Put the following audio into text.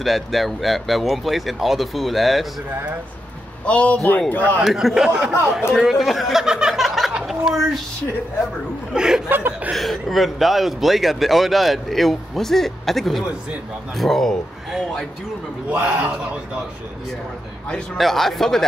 That one place and all the food was ass. Was it ass? Oh my Bro. God! Wow. Worst shit ever. Who recommended that? Bro, no, it was Blake at the. Oh no, it was it. I think it was. It was Zin, bro. I'm not Bro. Oh, I do remember. Wow, that was dog shit. Yeah. Store thing. I just remember. No, I fuck with that.